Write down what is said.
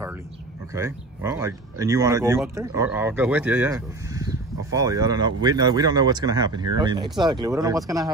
Charlie. Okay. Well, and you want to go up there? I'll go with you. Yeah. I'll follow you. I don't know. We don't know what's going to happen here. I mean, exactly. We don't know what's going to happen.